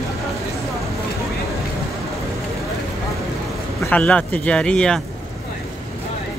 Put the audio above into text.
محلات تجارية.